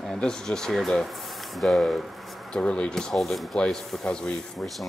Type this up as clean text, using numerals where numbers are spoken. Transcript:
And this is just here to really just hold it in place because we recently